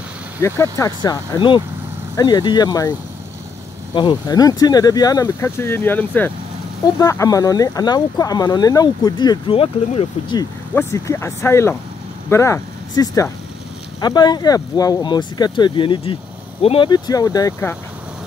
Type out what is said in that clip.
Yɛka tax a, ɛno ɛne yɛde yɛ man. Ɔho, ɛno nti na da biara na meka kyerɛ yɛn nuanom sɛ, woba amanɔne anaa wokɔ amanɔne na wokɔdi aduro, woaclaim refugee, woaseek asylum, bra, sister, aban ɛɛboa wo, ɔma wo sika tɔ aduane di, wɔma obi tua wo dan ka.